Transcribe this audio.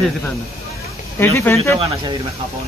Es diferente. Es diferente. Yo tengo ganas ya de irme a Japón.